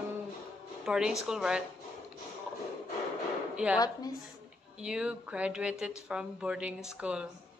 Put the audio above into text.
Boarding school, right? Yeah. What, Miss? You graduated from boarding school.